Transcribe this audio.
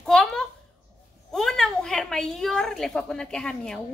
¿Cómo una mujer mayor le fue a poner queja a mi abuela?